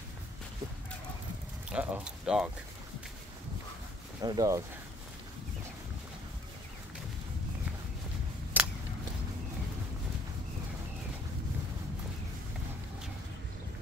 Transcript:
Uh-oh, dog. Another dog.